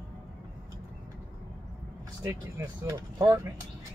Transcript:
Stick it in this little compartment.